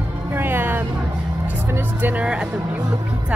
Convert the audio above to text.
Here I am, just finished dinner at the Riu Lupita.